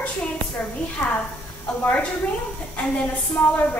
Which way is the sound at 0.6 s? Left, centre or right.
Centre.